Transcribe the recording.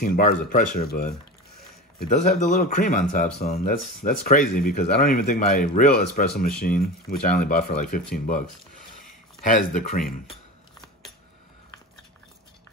Bars of pressure, but it does have the little cream on top, so that's crazy because I don't even think my real espresso machine, which I only bought for like 15 bucks, has the cream.